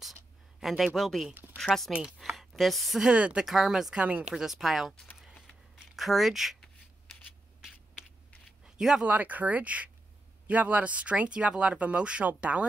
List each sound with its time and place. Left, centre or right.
0.6 s speech: centre
1.9 s speech: centre
2.1 s speech: centre
3.1 s speech: centre
3.4 s speech: centre
5.9 s speech: centre
8.6 s a sound: centre
9.0 s speech: right